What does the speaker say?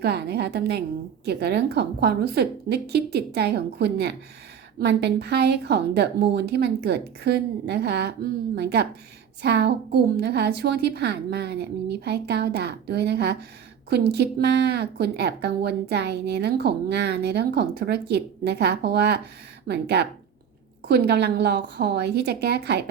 กว่านะคะตำแหน่งเกี่ยวกับเรื่องของความรู้สึกนึกคิดจิตใจของคุณเนี่ย มันเป็นไพ่ของ The Moon ที่มันเกิดขึ้นนะคะเหมือนกับชาวกุมภ์นะคะ ช่วงที่ผ่านมาเนี่ยมันมีไพ่เก้าดาบด้วยนะคะ คุณคิดมาก คุณแอบกังวลใจในเรื่องของงานในเรื่องของธุรกิจนะคะ เพราะว่าเหมือนกับ คุณกำลังรอคอยที่จะแก้ไข